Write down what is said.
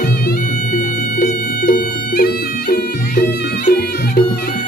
(no speech)